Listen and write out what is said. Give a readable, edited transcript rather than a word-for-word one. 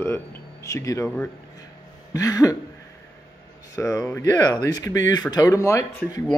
But she'd get over it. So yeah, these could be used for totem lights if you